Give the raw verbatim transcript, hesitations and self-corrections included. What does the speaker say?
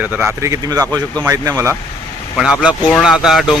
आता रात्री किती मी दाखवू शकतो माहीत नाही मला, पण आपला पूर्ण आता डोंगर.